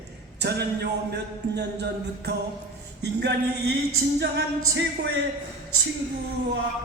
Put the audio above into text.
저는 요 몇 년 전부터 인간이 이 진정한 최고의 친구와.